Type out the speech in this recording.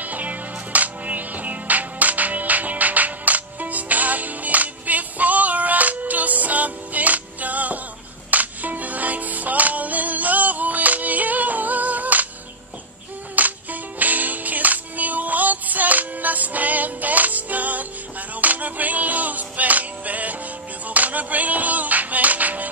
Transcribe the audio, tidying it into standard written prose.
Stop me before I do something dumb, like fall in love with you. You kiss me once and I stand there stunned. I don't wanna bring loose, baby. Never wanna bring loose, baby.